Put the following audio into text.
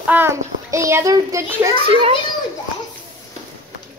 Any other good tricks you have?